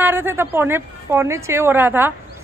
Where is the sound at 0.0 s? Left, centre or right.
Centre.